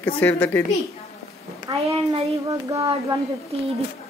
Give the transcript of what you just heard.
Save the teddy. I and Nari got 150.